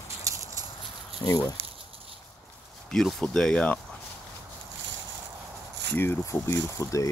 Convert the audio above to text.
Anyway, beautiful day out. Beautiful, beautiful day